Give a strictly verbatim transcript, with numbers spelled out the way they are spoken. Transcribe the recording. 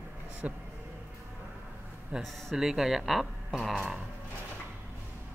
Asli kayak apa?